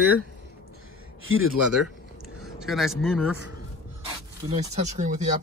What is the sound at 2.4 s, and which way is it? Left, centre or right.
Speech, centre.